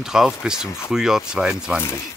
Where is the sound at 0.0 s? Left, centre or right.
Centre.